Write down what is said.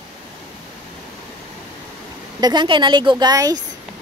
Daghan kay naligo, guys.